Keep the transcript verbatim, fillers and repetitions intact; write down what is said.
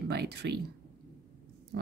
By three.